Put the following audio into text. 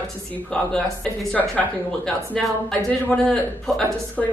To see progress if you start tracking your workouts now. I did want to put a disclaimer.